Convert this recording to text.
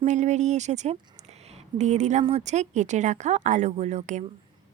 Smell বেরিয়ে এসেছে। দিয়ে দিলাম হচ্ছে কেটে রাখা আলুগুলোকে।